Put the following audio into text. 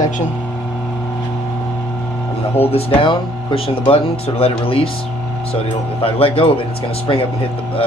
Section. I'm going to hold this down, push in the button to let it release. So if I let go of it, it's going to spring up and hit the